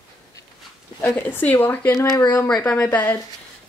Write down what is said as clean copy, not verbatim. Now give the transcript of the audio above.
Okay, so you walk into my room right by my bed.